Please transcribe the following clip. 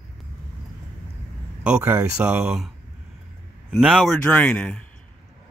Okay, so now we're draining.